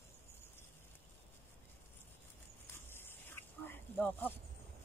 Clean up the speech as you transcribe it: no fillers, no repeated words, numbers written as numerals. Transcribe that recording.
ดอกครับ